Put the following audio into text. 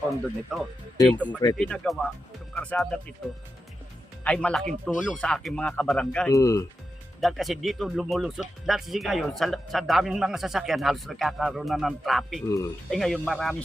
Pondo nito. Ito, pag Yung konkreto. pinagawa, itong kalsada ito ay malaking tulong sa aking mga kabarangay. Dahil kasi dito lumulusot, dahil kasi ngayon sa daming mga sasakyan, halos nagkakaroon na ng traffic. Eh ngayon marami.